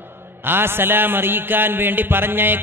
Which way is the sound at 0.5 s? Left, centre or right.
Right.